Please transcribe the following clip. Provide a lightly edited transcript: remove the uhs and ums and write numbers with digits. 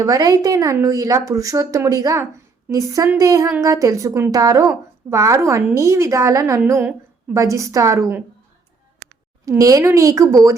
ఎవరైతే నన్ను ఇలా పురుషోత్తముడిగా నిస్సందేహంగా తెలుసుకుంటారో వారు అన్ని విధాల నన్ను భజిస్తారు. నేను నీకు.